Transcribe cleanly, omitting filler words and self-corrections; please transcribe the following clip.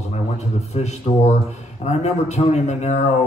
And I went to the fish store, and I remember Tony Manero.